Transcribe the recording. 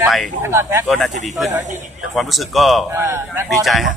ไป ก็น่าจะดีขึ้น แต่ความรู้สึกก็ ดีใจฮะ